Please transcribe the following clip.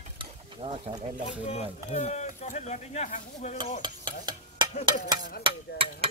Nó cho em đang từ 10 hơn. Cho hết lượt đi nhá, hàng cũng vừa rồi.